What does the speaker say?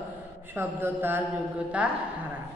শব্দ তার যোগ্যতা হারায়।